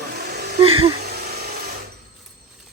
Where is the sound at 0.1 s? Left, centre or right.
Right.